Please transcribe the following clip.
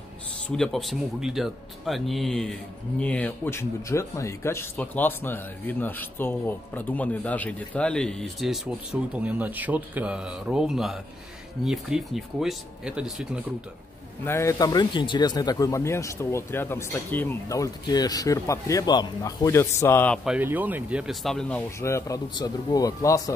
Судя по всему, выглядят они не очень бюджетно и качество классное. Видно, что продуманы даже детали, и здесь вот все выполнено четко, ровно, ни в кривь, ни в кось. Это действительно круто. На этом рынке интересный такой момент, что вот рядом с таким довольно-таки ширпотребом находятся павильоны, где представлена уже продукция другого класса.